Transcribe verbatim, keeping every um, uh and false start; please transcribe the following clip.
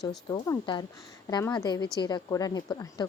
చూస్తూ ఉంటారు. రమాదేవి చీరకు కూడా నిప్పులు అంటు.